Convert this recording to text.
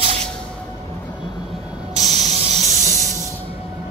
(no speech)